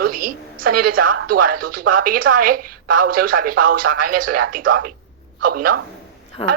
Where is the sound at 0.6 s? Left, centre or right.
Right.